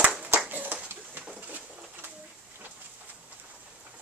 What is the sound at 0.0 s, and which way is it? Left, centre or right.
Clapping, right.